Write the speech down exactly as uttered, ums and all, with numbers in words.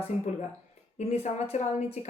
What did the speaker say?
సింపుల్గా. ఇన్ని సంవత్సరాల నుంచి.